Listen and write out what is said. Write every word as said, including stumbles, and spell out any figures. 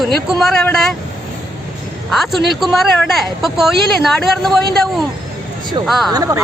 സുനിൽകുമാർ എവിടെ? ആ സുനിൽകുമാർ എവിടെ? ഇപ്പൊ പോയില്ലേ, നാട് കടന്നു പോയിണ്ടാവും. ആ.